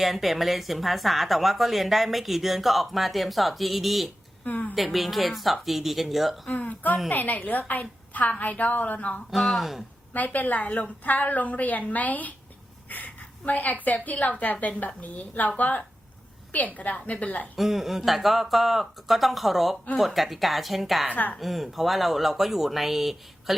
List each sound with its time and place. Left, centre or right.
0.0 s a woman's voice: centre
4.4 s speech: left
4.7 s a woman's voice: centre
6.5 s a woman's voice: left
9.3 s a woman's voice: centre
10.1 s speech: left
12.9 s a sound: left
13.8 s a woman's voice: left
17.2 s a woman's voice: left
17.6 s a woman's voice: centre
21.1 s speech: left
21.3 s a woman's voice: centre